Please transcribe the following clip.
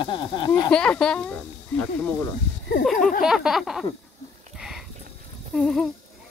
다 처먹어라.